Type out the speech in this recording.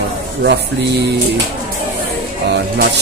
Roughly not.